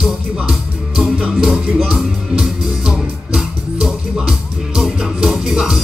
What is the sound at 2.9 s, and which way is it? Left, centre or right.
Music, centre.